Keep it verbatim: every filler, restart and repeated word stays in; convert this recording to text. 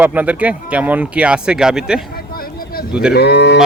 আপনাদেরকে কেমন কি আছে গাবিতে দুধের।